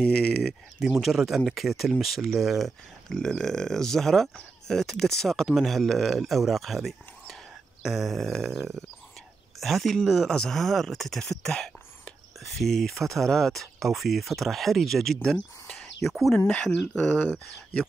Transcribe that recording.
بمجرد أنك تلمس الزهرة تبدأ تساقط منها الأوراق هذه. هذه الأزهار تتفتح في فترات أو في فترة حرجة جدا، يكون النحل.